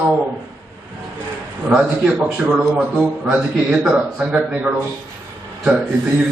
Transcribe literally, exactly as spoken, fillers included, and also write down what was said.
ನಾವು ರಾಜಕೀಯ ಪಕ್ಷಗಳು ಮತ್ತು ರಾಜಕೀಯೇತರ ಸಂಘಟನೆಗಳು ಚ- ಈ.